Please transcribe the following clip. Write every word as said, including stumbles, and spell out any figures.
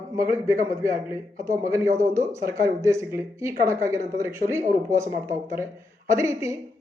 ಮಗಳಿಗೆ ಬೇಗ ಮದುವೆ ಆಗಲಿ ಅಥವಾ ಮಗನಿಗೆ ಯಾವುದೋ ಒಂದು ಸರ್ಕಾರಿ ಹುದ್ದೆ ಸಿಗಲಿ, ಈ ಕಾರಣಕ್ಕಾಗಿ ಏನಂತಂದ್ರೆ ಆ್ಯಕ್ಚುಲಿ ಅವರು ಉಪವಾಸ ಮಾಡ್ತಾ ಹೋಗ್ತಾರೆ. ಅದೇ ರೀತಿ.